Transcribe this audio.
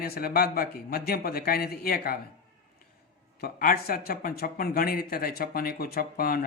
એટલે બાદ બાકી. મધ્યમ પદે કાંઈ નથી, એક આવે. તો 8 7 56, 56 ઘણી રીતે થાય. 56 એકુ 56.